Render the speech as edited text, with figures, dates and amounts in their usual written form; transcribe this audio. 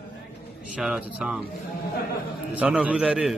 Shout out to Tom. Don't know who that is.